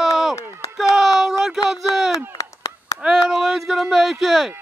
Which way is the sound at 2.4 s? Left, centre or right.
Left.